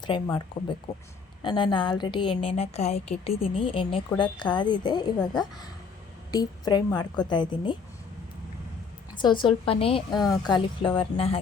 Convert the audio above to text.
Fry ಮಾಡ್ಕೊಬೇಕು. ನಾನು already ಎಣ್ಣೆನ ಕಾಯಕ್ಕಿಟ್ಟಿದ್ದೀನಿ, ಎಣ್ಣೆ ಕೂಡ ಕಾದಿದೆ. ಇವಾಗ ಡೀಪ್ ಫ್ರೈ ಮಾಡ್ಕೋತಾ ಇದ್ದೀನಿ. ಸ್ವಲ್ಪ ಸ್ವಲ್ಪನೇ ಕಾಲಿಫ್ಲವರ್ನ.